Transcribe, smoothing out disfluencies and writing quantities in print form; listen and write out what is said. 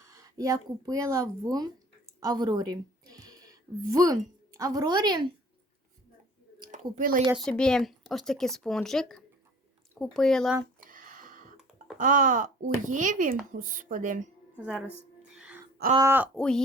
Я купила в Аврорі. В Аврорі купила я собі ось такий спонжик. Купила. А у Єві, господи, зараз. А у